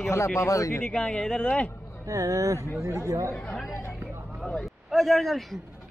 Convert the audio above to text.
बाबा। कहाँ गया? इधर जाए। ओ, जा, जा।